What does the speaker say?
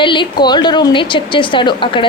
వెళ్ళి cold room ని check చేస్తాడు. అక్కడ.